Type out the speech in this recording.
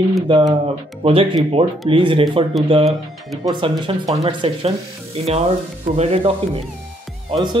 The project report, please refer to the report submission format section in our provided document. Also,